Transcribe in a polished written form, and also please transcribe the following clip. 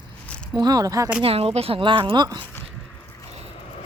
หมู่เฮาละพากันย่างลงไปข้างล่างเนาะ